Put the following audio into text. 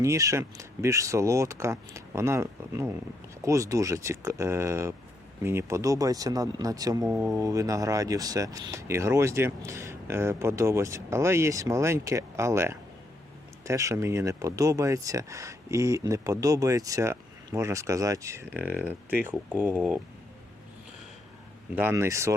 Більш солодка. Вона, ну, вкус дуже мені подобається на цьому винограді все. І грозді подобається. Але є маленьке але. Те, що мені не подобається, і не подобається, можна сказати, тих, у кого даний сорт.